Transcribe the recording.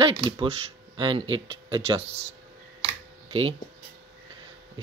Slightly push and it adjusts. Okay.